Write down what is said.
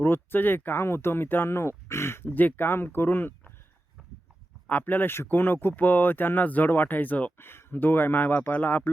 रोजचं जे काम होतं मित्रांनो, जे काम करून आपल्याला शिकवणं खूप त्यांना जड वाटायचं दोघाही मायबापाला. आपलं.